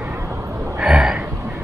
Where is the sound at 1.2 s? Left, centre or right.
Right.